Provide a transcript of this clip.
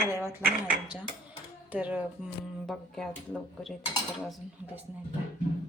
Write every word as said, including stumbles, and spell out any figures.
वाचला ना त्यांच्या. तर बघ की आज लवकर येते, तर अजून आलेच नाही. तर.